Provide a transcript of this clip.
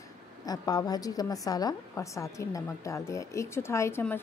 पाव भाजी का मसाला और साथ ही नमक डाल दिया। 1/4 चम्मच।